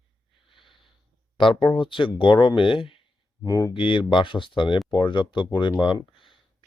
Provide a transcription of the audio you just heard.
তারপর হচ্ছে গরমে মুরগির বাসস্থানে পর্যাপ্ত পরিমাণ